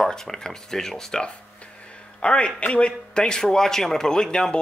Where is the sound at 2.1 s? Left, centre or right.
Centre.